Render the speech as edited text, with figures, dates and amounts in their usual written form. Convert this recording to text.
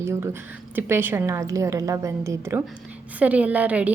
ಇವರು ತಿಪ್ಪೇಶಣ್ಣ ಆಗಲಿ ಅವರೆಲ್ಲ ಬಂದಿದ್ದರು. ಸರಿ, ಎಲ್ಲ ರೆಡಿ.